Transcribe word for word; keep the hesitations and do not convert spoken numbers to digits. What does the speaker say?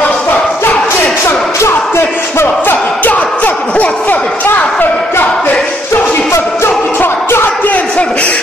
Motherfucking goddamn son of a goddamn motherfucking god fucking horse fucking cow fucking goddamn donkey fucking donkey twat goddamn son of a.